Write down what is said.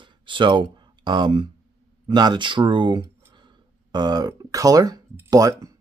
So, not a true color, but